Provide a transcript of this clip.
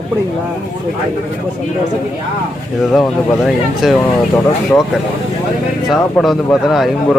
அப்படிங்களா? சரி சரி, ரொம்ப சந்தோஷம். இதுதான் வந்து பார்த்தீங்கன்னா இன்சை உணவகத்தோட டோக்கன். சாப்பாடு வந்து பார்த்தீங்கன்னா 50.